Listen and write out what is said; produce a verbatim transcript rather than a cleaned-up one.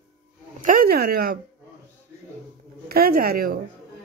कहाँ जा रहे हो आप? कहाँ जा रहे हो?